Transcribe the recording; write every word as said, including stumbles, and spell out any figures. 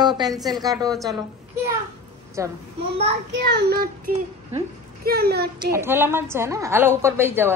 Pencil કાઢો, ચલો. ક્યાં? ચલો. મમ્મા, ક્યાં નથી? હમ? ક્યાં નથી? આ થેલામાં જ છે ને. હાલો, ઉપર બેસી જાવ.